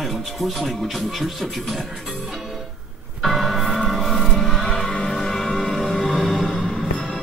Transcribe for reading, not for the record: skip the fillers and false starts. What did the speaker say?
Violence, coarse language, and mature subject matter.